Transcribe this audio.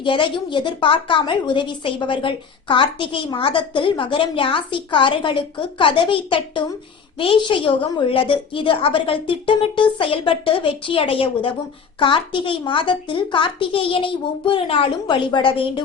எதையும் எதிர்பார்க்காமல் உதவி செய்பவர்கள். கார்த்திகை மாதத்தில் மகரம் ராசிக்காரர்களுக்கு கதவை தட்டும் வேஷயோகம் உள்ளது. இது அவர்கள் திட்டமிட்டு செயல்பட்டு வெற்றியடைய உதவும். கார்த்திகை மாதத்தில் கார்த்திகேயனை ஒவ்வொரு நாளும் வழிபட வேண்டும்.